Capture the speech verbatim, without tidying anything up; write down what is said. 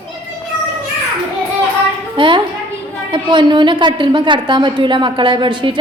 ഏ പൊന്നൂനെ കട്ടിലുമ്പം കടത്താൻ പറ്റൂല മക്കളെ, ബെഡ്ഷീറ്റ്.